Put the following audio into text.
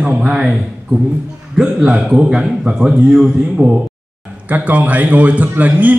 Hồng Hai cũng rất là cố gắng và có nhiều tiến bộ. Các con hãy ngồi thật là nghiêm.